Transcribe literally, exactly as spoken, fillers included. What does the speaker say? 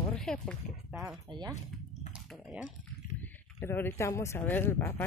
Jorge porque está allá, por allá. Pero ahorita vamos a ver el barranco.